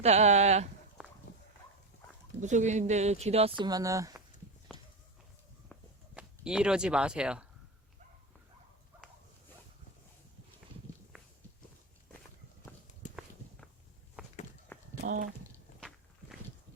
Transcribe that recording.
다 무속인들 기도했으면은 이러지 마세요. 어.